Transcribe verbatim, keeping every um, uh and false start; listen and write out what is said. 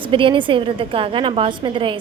பிரியாணி செய்கிறதுக்காக நான் பாஸ்மதி ரைஸ்.